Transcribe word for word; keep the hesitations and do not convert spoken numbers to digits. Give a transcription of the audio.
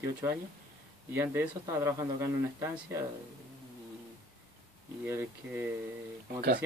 Veintiocho años, y antes de eso estaba trabajando acá en una estancia y, y el que, como te decía,